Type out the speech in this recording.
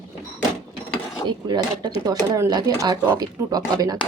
এই কুলের আচারটা খেতে অসাধারণ লাগে, আর টক একটু টক পাবে না।